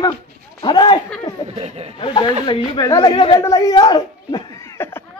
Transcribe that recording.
अरे बेल्ट लगी है, बेल्ट लगी यार।